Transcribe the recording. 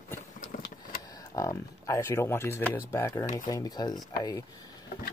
I actually don't watch these videos back or anything because I